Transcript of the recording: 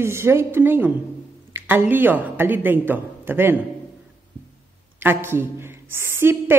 De jeito nenhum. Ali, ó, ali dentro, ó, tá vendo? Aqui. Se